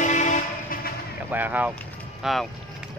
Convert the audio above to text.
Các bạn không? Không.